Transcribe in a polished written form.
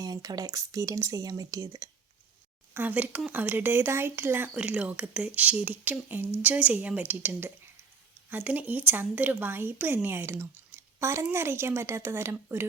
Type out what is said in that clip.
ഞങ്ങൾക്കവിടെ experience ചെയ്യാൻ പറ്റിയത്. അവർക്കും അവരുടേതായിട്ടുള്ള ഒരു ലോകത്ത് ശരിക്കും എൻജോയ് ചെയ്യാൻ പറ്റിയിട്ടുണ്ട്. അതിന് ഈ ചന്ത ഒരു വൈബ് തന്നെയായിരുന്നു. പറഞ്ഞറിയിക്കാൻ പറ്റാത്ത തരം ഒരു.